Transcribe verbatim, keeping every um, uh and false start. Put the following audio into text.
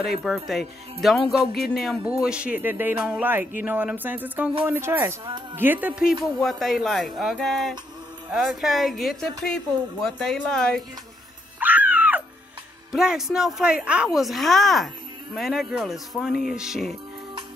Their birthday. Don't go getting them bullshit that they don't like. You know what I'm saying? It's gonna go in the trash. Get the people what they like, okay? Okay, get the people what they like. Ah! Black Snowflake, I was high. Man, that girl is funny as shit.